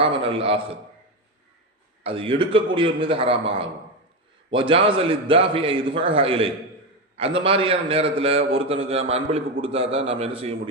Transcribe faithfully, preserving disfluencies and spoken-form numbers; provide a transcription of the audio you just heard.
அல் ஆஹித், அது எடுக்கக்கூடியவர் மீது ஹராமாக ஆகும். வஜாஸ் அல் இத்தாஃபி இதுஃபஹா இலை, அந்த மாதிரியான நேரத்தில் ஒருத்தனுக்கு நம்ம அன்பளிப்பு கொடுத்தா தான் நாம் என்ன செய்ய முடியும்?